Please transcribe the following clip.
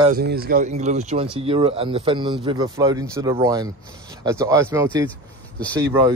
Years ago, England was joined to Europe and the Fenland River flowed into the Rhine. As the ice melted, the sea rose.